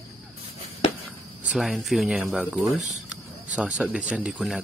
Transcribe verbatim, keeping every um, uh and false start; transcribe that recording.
Selain view-nya yang bagus, sosok biasanya digunakan.